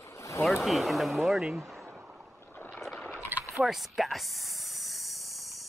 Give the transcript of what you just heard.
40 in the morning. First cast.